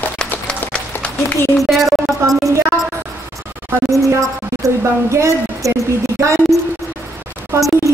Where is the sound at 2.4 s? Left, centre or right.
Right.